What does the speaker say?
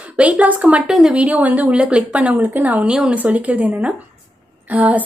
wait லாஸ்க்கு மட்டும் இந்த video வந்து உள்ளே கிளிக் பண்ணவங்களுக்கு நான் ஒன்றே ஒன்று சொல்லிக்கிறது என்னென்னா,